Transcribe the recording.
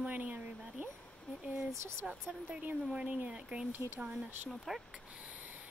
Morning, everybody. It is just about 7:30 in the morning at Grand Teton National Park.